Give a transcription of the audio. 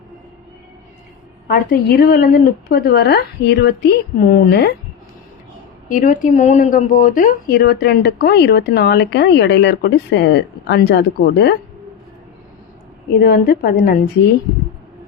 அடுத்து 20லேருந்து 30 வர 23. 23ங்கும்போது 22க்கும் 24க்கும் இடையில இருக்கக்கூடிய அஞ்சாவது கோடு. இது வந்து 15.